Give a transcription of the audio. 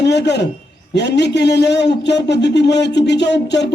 अन्वेकर यांनी केलेल्या उपचार पद्धतीमुळे, चुकीच्या उपचार.